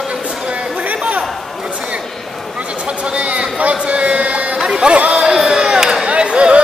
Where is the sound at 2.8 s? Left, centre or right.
Right.